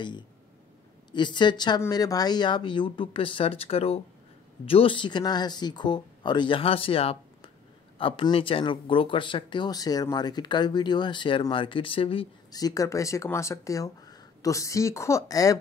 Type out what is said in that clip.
इससे अच्छा मेरे भाई आप यूट्यूब पे सर्च करो, जो सीखना है सीखो, और यहाँ से आप अपने चैनल को ग्रो कर सकते हो। शेयर मार्केट का भी वीडियो है, शेयर मार्केट से भी सीख कर पैसे कमा सकते हो। तो सीखो ऐप।